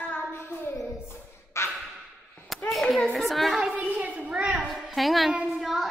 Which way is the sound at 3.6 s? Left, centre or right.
Centre.